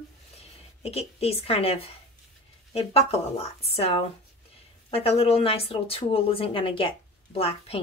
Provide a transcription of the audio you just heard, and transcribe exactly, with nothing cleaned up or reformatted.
They get these kind of, they buckle a lot, so like a little nice little tool isn't gonna get black paint.